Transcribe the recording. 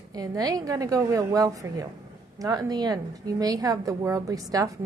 And that ain't going to go real well for you. Not in the end. You may have the worldly stuff.